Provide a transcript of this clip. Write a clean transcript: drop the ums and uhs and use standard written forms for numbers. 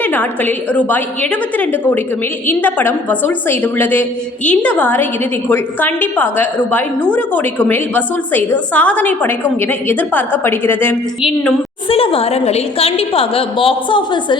நாட்களில் ரூபாய் 72 கோடிக்கு மேல் இந்த படம் வசூல் செய்துள்ளது. இந்த வார இறுதிக்குள் கண்டிப்பாக ரூபாய் 100 கோடிக்கு மேல் வசூல் செய்து சாதனை படைக்கும் என எதிர்பார்க்கப்படுகிறது. இன்னும் சில வாரங்களில் கண்டிப்பாக பாக்ஸ் ஆபீஸில்.